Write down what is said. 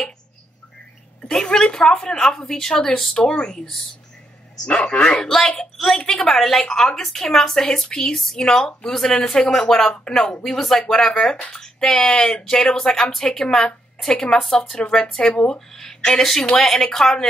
They really profiting off of each other's stories. No, for real. Like think about it. Like, August came out, said his piece, you know, we was in an entanglement, whatever. No, we was like, whatever. Then Jada was like, I'm taking myself to the red table. And then she went and it called an